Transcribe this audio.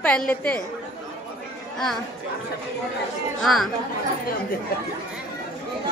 पहन लेते हैं। हाँ हाँ।